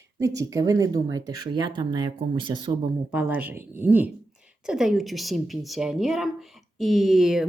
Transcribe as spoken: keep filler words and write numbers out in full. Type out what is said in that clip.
Не тільки, ви не думайте, що я там на якомусь особому положенні. Ні. Це дають усім пенсіонерам, і.